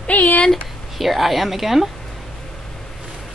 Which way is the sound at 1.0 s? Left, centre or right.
Centre.